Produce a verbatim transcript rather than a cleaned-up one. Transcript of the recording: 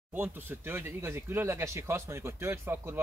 Pontusú tölgy egy igazi különlegesség, ha azt mondjuk, hogy tölgyfa, akkor